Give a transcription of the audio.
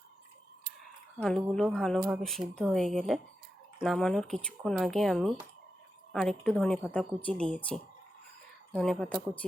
আলুগুলো ভালোভাবে সিদ্ধ হয়ে গেলে নামানোর কিছুক্ষণ আগে আমি আরেকটু ধনেপাতা কুচি দিয়েছি। ধনেপাতা কুচি।